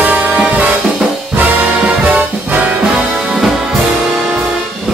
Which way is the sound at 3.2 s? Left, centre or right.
Centre.